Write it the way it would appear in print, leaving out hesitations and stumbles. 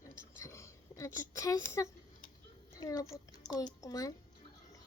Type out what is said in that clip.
아주 찰싹 달라붙고 있구만.